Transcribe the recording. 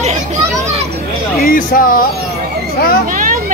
Isa. Sa.